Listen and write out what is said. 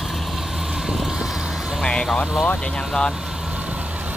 Cái này còn ít lúa chạy nhanh lên.